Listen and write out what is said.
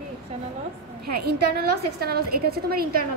External অস। হ্যাঁ, internal অস, এক্সটার্নাল অস। এটা হচ্ছে তোমার ইন্টারনাল।